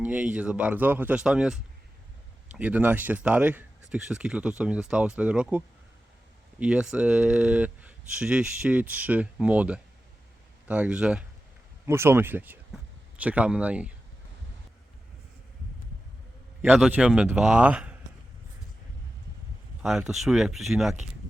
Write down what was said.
Nie idzie za bardzo, chociaż tam jest 11 starych z tych wszystkich lotów, co mi zostało z tego roku. I jest 33 młode. Także muszą myśleć. Czekamy na nich. Ja dociemnę dwa, ale to szły jak przecinaki.